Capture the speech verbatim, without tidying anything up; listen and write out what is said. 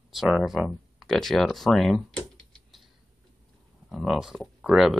Sorry if I've got you out of frame. I don't know if it'll grab it.